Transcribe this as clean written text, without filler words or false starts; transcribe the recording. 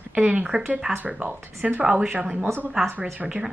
And an encrypted password vault. Since we're always juggling multiple passwords for different